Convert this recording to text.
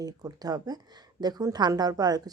করতে হবে। দেখুন ঠান্ডা হওয়ার পর আর।